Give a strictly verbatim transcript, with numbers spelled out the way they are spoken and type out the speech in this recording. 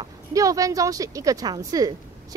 六分钟是一个场次。